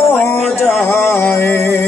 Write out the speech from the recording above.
جائي.